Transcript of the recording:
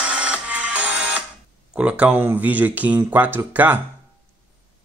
Colocar um vídeo aqui em 4K.